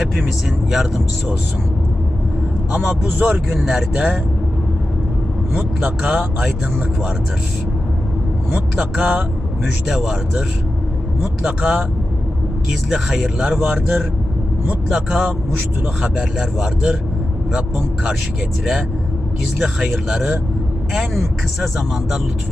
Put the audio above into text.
Hepimizin yardımcısı olsun. Ama bu zor günlerde mutlaka aydınlık vardır. Mutlaka müjde vardır. Mutlaka gizli hayırlar vardır. Mutlaka muştulu haberler vardır. Rabbim karşı getire, gizli hayırları en kısa zamanda lütfeyle.